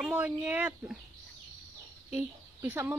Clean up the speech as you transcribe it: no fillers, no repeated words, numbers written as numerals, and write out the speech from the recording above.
Monyet. Ih, bisa.